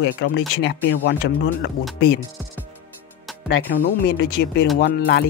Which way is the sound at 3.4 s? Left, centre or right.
Left.